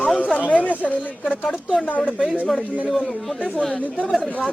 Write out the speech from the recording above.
అవును సార్, మేమే సార్. ఇక్కడ కడుపుతో ఉన్న ఆవిడ పెయిన్స్ పడుతుందని వాళ్ళు కొట్టే ఫోన్ నిద్ర అసలు.